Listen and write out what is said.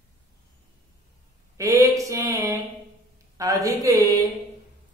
एक से अधिक।